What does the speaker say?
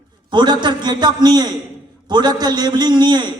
প্রোডাক্টের get up নিয়ে, প্রোডাক্টের লেবলিং নিয়ে।